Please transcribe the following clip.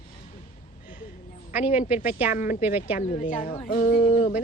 อันนี้มันเป็นประจำมันเป็นประจำอยู่แล้ว เออไม่